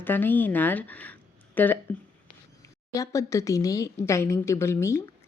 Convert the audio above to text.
नाही येणार. तर या पद्धतीने डायनिंग टेबल मी.